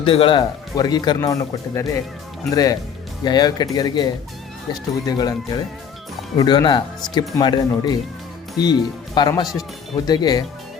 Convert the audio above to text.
ಹುದ್ದೆಗಳ ವರ್ಗೀಕರಣವನ್ನು ಕೊಟ್ಟಿದ್ದಾರೆ. ಅಂದರೆ ಯಾವ್ಯಾವ ಕೆಟಗರಿಗೆ ಎಷ್ಟು ಹುದ್ದೆಗಳು ಅಂತೇಳಿ. ವಿಡಿಯೋನ ಸ್ಕಿಪ್ ಮಾಡದೆ ನೋಡಿ. ಈ ಫಾರ್ಮಸಿಸ್ಟ್ ಹುದ್ದೆಗೆ.